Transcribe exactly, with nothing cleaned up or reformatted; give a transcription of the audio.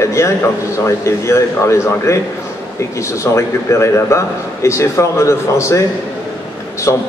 Acadiens quand ils ont été virés par les Anglais et qui se sont récupérés là-bas. Et ces formes de français sont